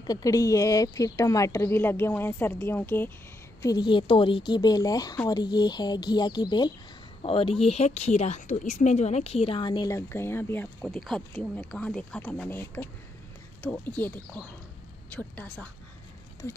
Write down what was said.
ककड़ी है, फिर टमाटर भी लगे हुए हैं सर्दियों के, फिर ये तोरी की बेल है और ये है घिया की बेल और ये है खीरा। तो इसमें जो है ना खीरा आने लग गए हैं। अभी आपको दिखाती हूँ मैं कहाँ देखा था मैंने एक, तो ये देखो छोटा सा। तो।